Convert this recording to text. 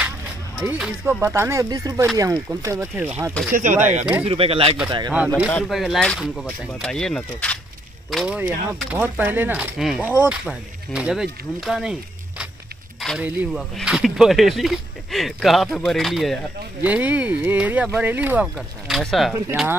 भाई इसको बताने 20 रुपए लिया हूँ कम से कम अच्छे। हाँ तो अच्छे से बताएगा, 20 रुपए का लायक बताएगा। हाँ 20 रुपए का लायक तुमको बताएंगे। बताइए ना। तो यहाँ बहुत पहले ना, बहुत पहले जब ये झुमका नहीं बरेली हुआ करता। बरेली कहाँ पे बरेली है यार? यही ये एरिया बरेली हुआ करता है। ऐसा? यहाँ।